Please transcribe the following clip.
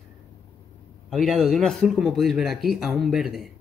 Ha virado de un azul, como podéis ver aquí, a un verde.